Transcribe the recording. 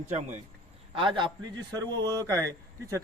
यांच्यामुळे आज आपली जी सर्व ओळख आहे ती.